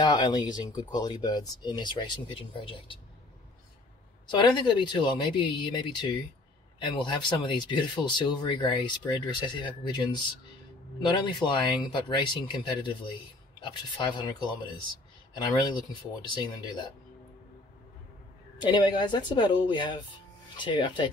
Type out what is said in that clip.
Are only using good quality birds in this racing pigeon project. So I don't think it'll be too long, maybe a year, maybe two, and we'll have some of these beautiful silvery grey spread recessive apple pigeons not only flying, but racing competitively up to 500 kilometers. And I'm really looking forward to seeing them do that. Anyway guys, that's about all we have to update.